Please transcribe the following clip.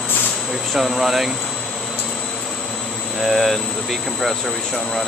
We've shown running, and the V compressor we've shown running.